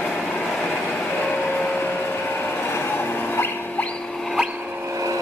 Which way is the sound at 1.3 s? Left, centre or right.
Left.